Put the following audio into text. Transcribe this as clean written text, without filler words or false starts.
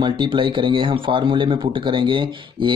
Multiply करेंगे, हम फार्मूले में पुट करेंगे।